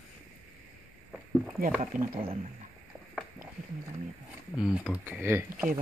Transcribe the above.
Ya, papi, no te voy a dar más nada. Pero me da miedo. ¿Por qué? ¿Qué va?